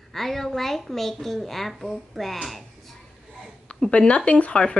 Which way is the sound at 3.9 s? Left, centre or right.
Left.